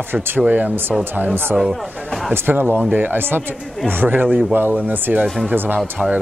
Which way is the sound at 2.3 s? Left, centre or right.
Right.